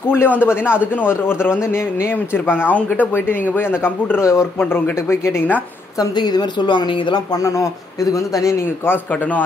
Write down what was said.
ஸ்கூல்லேயே வந்து பார்த்தீங்கன்னா அதுக்குன்னு ஒருத்தர் வந்து நியமிச்சிருப்பாங்க. அவங்ககிட்ட போயிட்டு நீங்கள் போய் அந்த கம்ப்யூட்டர் ஒர்க் பண்ணுறவங்ககிட்ட போய் கேட்டிங்கன்னா சம்திங் இது மாதிரி சொல்லுவாங்க, நீங்கள் இதெல்லாம் பண்ணணும், இதுக்கு வந்து தனியாக நீங்கள் காசு கட்டணும்.